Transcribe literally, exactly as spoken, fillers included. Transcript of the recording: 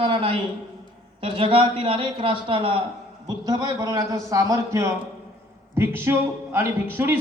नाही तर जगातील अनेक राष्ट्राला बुद्धमय बनवण्याचं सामर्थ्य भिक्षू आणि भिक्षुणी.